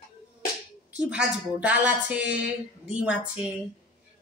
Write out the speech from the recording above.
কি ভাজবো? ডাল আছে, ডিম আছে।